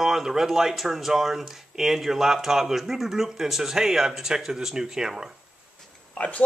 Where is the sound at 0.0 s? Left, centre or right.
Centre.